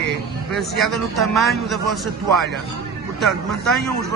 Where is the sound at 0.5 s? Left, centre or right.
Centre.